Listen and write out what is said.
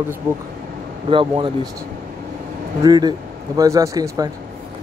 This book, grab one at least. Read it. The price asking is.